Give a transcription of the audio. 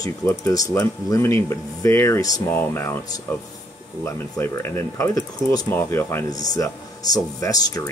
Eucalyptus, limonene, but very small amounts of lemon flavor. And then probably the coolest molecule I find is Sylvestrene.